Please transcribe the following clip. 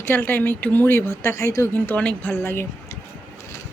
বিকাল টাইমে একটু মুড়ি ভর্তা খাইতেও কিন্তু অনেক ভাল লাগে।